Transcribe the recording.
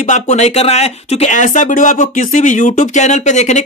आपको नहीं करना है, क्योंकि ऐसा वीडियो आपको किसी भी यूट्यूब चैनल पे देखने।